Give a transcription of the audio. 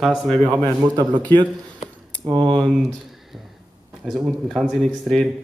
Passen, weil wir haben ja einen Motor blockiert und also unten kann sich nichts drehen.